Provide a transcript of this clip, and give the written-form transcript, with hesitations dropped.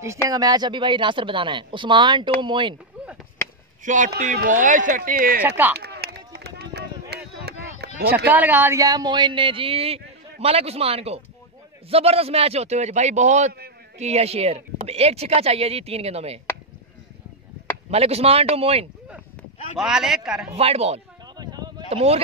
चिश्तियां का मैच अभी भाई नासिर बताना है। Usman to Moin. Shorty boy shorty. छक्का छक्का लगा दिया है मोइन ने जी मलिक उस्मान को। जबरदस्त मैच होते हुए भाई, बहुत की है शेयर। अब एक छक्का चाहिए जी 3 गेंदों में। Malik Usman to Moin. Ball एक कर। White ball. Taimur.